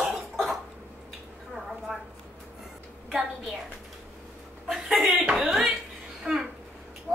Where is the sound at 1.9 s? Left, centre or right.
Centre.